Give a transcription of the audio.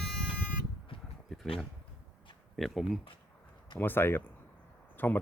ปิดตรงนี้กัน เนี่ยผม เอามาใส่กับ ช่อง